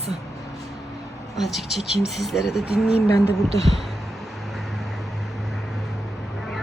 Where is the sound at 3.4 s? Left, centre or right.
Right.